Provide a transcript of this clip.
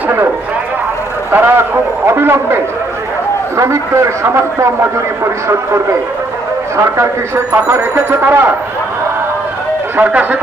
ছিল তারা খুব অবিলম্বে শ্রমিকদের সমস্ত মজুরি পরিশোধ করবে। সরকার কি সে কথা রেখেছে? তারা সরকার সে